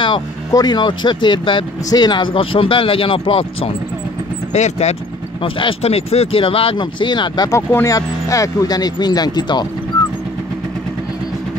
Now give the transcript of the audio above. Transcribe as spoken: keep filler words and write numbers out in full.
A Korina ott sötétbe szénázgasson, benn legyen a placon. Érted? Most este még föl kéne vágnom szénát, bepakolni, hát elküldenék mindenkit a...